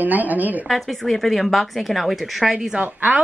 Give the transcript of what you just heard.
Night, I need it. That's basically it for the unboxing. I cannot wait to try these all out.